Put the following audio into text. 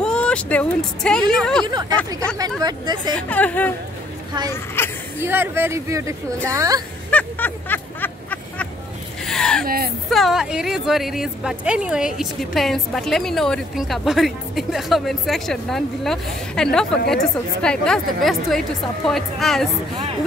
Bush, they won't tell you. You know African men, what they say? Hi, you are very beautiful, huh? Man. So it is what it is. But anyway, it depends. But let me know what you think about it in the comment section down below. And don't forget to subscribe. That's the best way to support us.